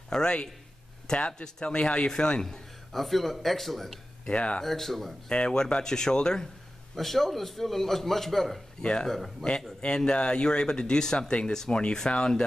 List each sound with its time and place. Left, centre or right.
0.1 s speech: left
2.9 s a man's voice: centre
4.3 s speech: left
4.6 s a man's voice: centre
5.3 s speech: left
7.0 s a man's voice: centre
8.8 s speech: left
9.4 s a man's voice: centre
9.9 s speech: left